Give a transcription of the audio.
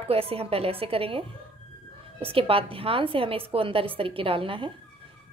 को ऐसे हम पहले ऐसे करेंगे, उसके बाद ध्यान से हमें इसको अंदर इस तरीके डालना है।